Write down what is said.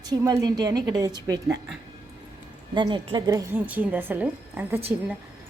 చీమలు తింటే అని ఇక్కడ తెచ్చిపెట్టిన. దాన్ని ఎట్లా గ్రహించింది అసలు అంత చిన్న.